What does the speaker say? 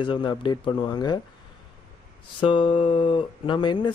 வந்து அப்டேட் பண்ணுவாங்க. ஸோ நம்ம என்ன